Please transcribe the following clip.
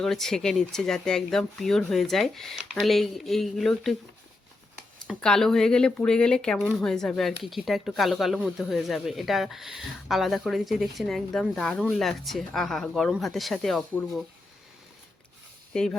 করে ছেঁকে নিচ্ছে যাতে একদম পিওর হয়ে যায়, নাহলে এইগুলো একটু কালো হয়ে গেলে, পুড়ে গেলে কেমন হয়ে যাবে আর কি, ঘিটা একটু কালো কালো মতো হয়ে যাবে। এটা আলাদা করে দিচ্ছে, দেখছেন একদম দারুণ লাগছে। আহা, গরম ভাতের সাথে অপূর্ব। এইভাবে।